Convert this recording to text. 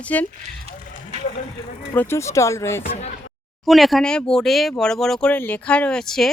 প্রচুর স্টল রয়েছে। এখন এখানে বোর্ডে বড় বড় করে লেখা রয়েছে।